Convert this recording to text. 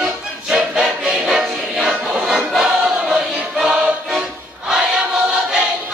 Четвертий вечір я коло моєї хати, а я молоденька.